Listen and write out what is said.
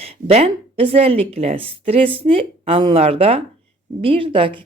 Ben özellikle stresli anlarda bir dakika.